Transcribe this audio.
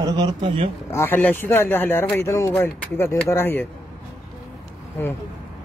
Ar górot aiyó. Hailla aiccí to, hailla, hailla ar faiyé to mobail. Iba dine dóra háiye.